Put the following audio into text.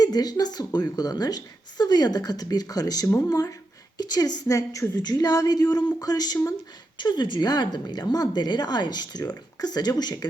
Nedir? Nasıl uygulanır? Sıvı ya da katı bir karışımım var. İçerisine çözücü ilave ediyorum bu karışımın. Çözücü yardımıyla maddeleri ayrıştırıyorum. Kısaca bu şekilde.